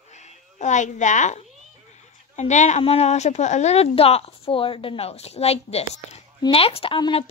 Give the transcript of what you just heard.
like that. And then I'm going to also put a little dot for the nose, like this. Next, I'm going to